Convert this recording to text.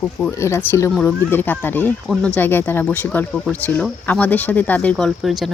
ফুপু এরা ছিল মুরব্বীদের কাতারে, অন্য জায়গায় তারা বসে গল্প করছিল। আমাদের সাথে তাদের গল্পের যেন।